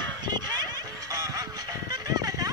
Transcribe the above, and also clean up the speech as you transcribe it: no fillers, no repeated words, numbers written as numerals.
ठीक है? तो तुम बताओ।